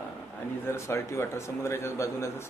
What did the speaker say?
आणि जर salty water समुद्राच्याच बाजूनं जर.